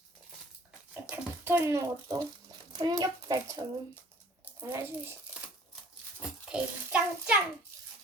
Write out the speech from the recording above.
이렇게 붙어있는 것도 삼겹살처럼 말해주시죠. 디테일 짱짱!